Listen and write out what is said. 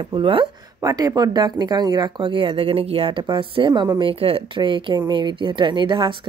පුළුවන්. වටේ පොඩ්ඩක් නිකන් ඉරක් වගේ ඇදගෙන ගියාට පස්සේ මම මේක ට්‍රේ එකෙන් මේ විදිහට නිදහස්.